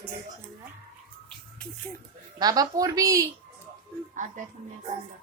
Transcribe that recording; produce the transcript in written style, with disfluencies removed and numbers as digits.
বাবা পড়বি। আর দেখো মেয়ে।